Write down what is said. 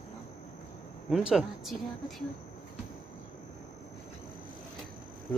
हुन्छ। भाँचिरहेको थियो।